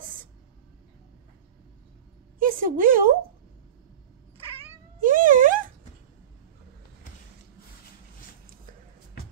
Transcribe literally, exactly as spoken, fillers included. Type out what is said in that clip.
Yes, it will. Yeah.